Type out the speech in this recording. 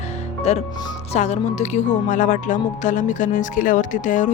तर सागर म्हणतो की हो, मला वाटलं मुक्ताला मी कन्व्हिन्स केल्यावरती तयार होईल.